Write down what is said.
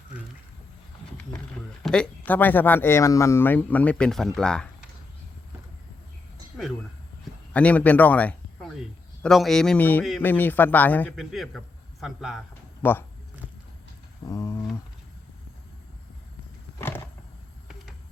มีทุกเบอร์ เอ๊ะทำไมสะพานเอมันไม่เป็นฟันปลา ไม่รู้นะ อันนี้มันเป็นร่องอะไร ร่องเอ ร่องเอไม่มี ร่อง A ไม่มีฟันปลาใช่ไหม มันจะเป็นเรียบกับฟันปลาครับ บ่อ๋อ